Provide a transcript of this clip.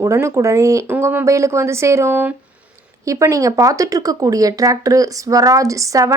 உடனுக்குடனே உங்கள் மொபைலுக்கு வந்து சேரும். இப்போ நீங்கள் பார்த்துட்ருக்கக்கூடிய டிராக்டர் ஸ்வராஜ் 7.